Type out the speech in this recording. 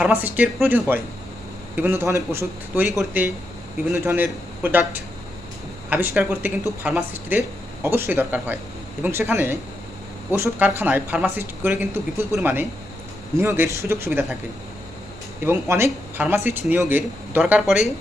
ফার্মাসিস্টের প্রয়োজন পড়ে। বিভিন্ন ধরনের ওষুধ তৈরি করতে, বিভিন্ন ধরনের প্রোডাক্ট আবিষ্কার করতে কিন্তু ফার্মাসিস্টদের অবশ্যই দরকার হয় এবং সেখানে ওষুধ কারখানায় ফার্মাসিস্ট করে কিন্তু বিপুল পরিমাণে নিয়োগের সুযোগ সুবিধা থাকে এবং অনেক ফার্মাসিস্ট নিয়োগের দরকার পড়ে।